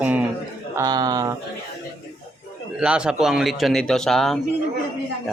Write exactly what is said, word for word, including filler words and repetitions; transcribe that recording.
Kung ah, lasa po ang lechon dito sa.